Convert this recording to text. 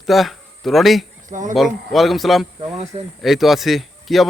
তো রনি বল। ওয়ালাইকুম সালাম। কেমন আছেন? এই তো আছি। কি অবস্থা?